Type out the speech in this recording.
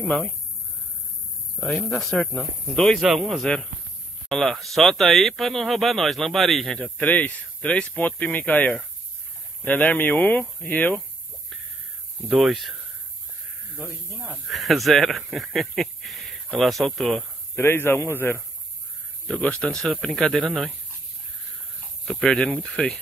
Mal, hein? Aí não dá certo, não. 2 a 1 a 0. Olha lá, solta aí pra não roubar nós. Lambari, gente, ó. 3. 3 pontos pro Micael. Guilherme 1 e eu 2. 2 de nada. 0. Olha lá, soltou, ó. 3 a 1 a 0. Tô gostando dessa brincadeira não, hein? Tô perdendo muito feio.